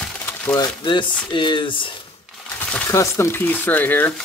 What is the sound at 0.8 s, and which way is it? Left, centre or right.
Speech, left.